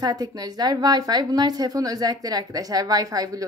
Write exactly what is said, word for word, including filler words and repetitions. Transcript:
Teknolojiler, Wi-Fi. Bunlar telefonun özellikleri arkadaşlar. Wi-Fi, Bluetooth.